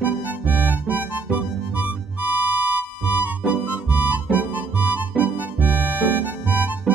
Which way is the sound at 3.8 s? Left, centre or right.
Right.